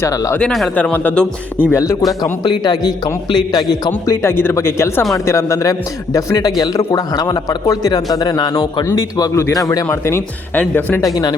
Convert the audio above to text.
ಅಲ್ಲ. ಅದೇ ನಾನು ಹೇಳ್ತಾ ಇರುವಂಥದ್ದು, ನೀವೆಲ್ಲರೂ ಕೂಡ ಕಂಪ್ಲೀಟಾಗಿ ಕಂಪ್ಲೀಟಾಗಿ ಕಂಪ್ಲೀಟಾಗಿ ಇದ್ರ ಬಗ್ಗೆ ಕೆಲಸ ಮಾಡ್ತೀರಾ ಅಂತಂದರೆ, ಡೆಫಿನೆಟಾಗಿ ಎಲ್ಲರೂ ಕೂಡ ಹಣವನ್ನು ಪಡ್ಕೊಳ್ತೀರಾ ಅಂತಂದರೆ, ನಾನು ಖಂಡಿತವಾಗ್ಲೂ ದಿನ ವಿಡಿಯೋ ಮಾಡ್ತೀನಿ. ಆ್ಯಂಡ್ ಡೆಫಿನೆಟಾಗಿ ನಾನು.